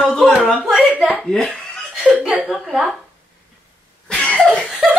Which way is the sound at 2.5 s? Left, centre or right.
Centre.